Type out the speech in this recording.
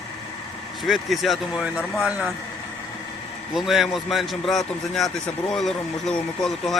Швидкість, я думаю, нормальна. Плануємо з меншим братом зайнятися бройлером, можливо, Миколи.